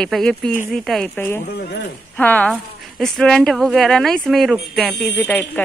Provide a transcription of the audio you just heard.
ये PG type है ये। हाँ, स्टूडेंट वगैरह ना इसमें ही रुकते हैं, पीजी टाइप का।